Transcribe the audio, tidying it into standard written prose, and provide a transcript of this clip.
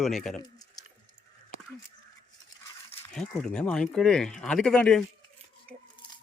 പണിയേക്കാരം. കൊടുമേ വാങ്ങിക്കടേ. ആദ്യമൊക്കെ താണ്ടിയേ.